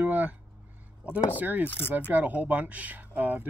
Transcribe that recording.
I'll do a series because I've got a whole bunch of